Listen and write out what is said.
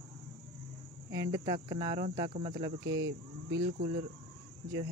And तक, किनारों तक, मतलब कि बिल्कुल जो है।